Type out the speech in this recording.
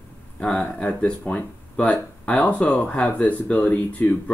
at this point, but I also have this ability to